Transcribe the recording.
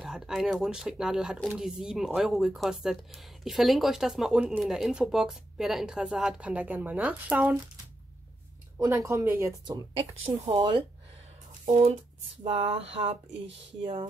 Eine Rundstricknadel hat um die 7 Euro gekostet. Ich verlinke euch das mal unten in der Infobox. Wer da Interesse hat, kann da gerne mal nachschauen. Und dann kommen wir jetzt zum Action Haul. Und zwar habe ich hier